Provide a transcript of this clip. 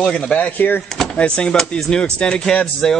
Look in the back here. Nice thing about these new extended cabs is they